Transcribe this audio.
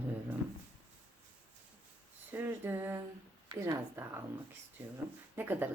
Alıyorum. Sürdüm. Biraz daha almak istiyorum. Ne kadar